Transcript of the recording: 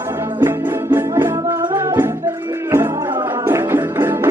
Allá va la despedida.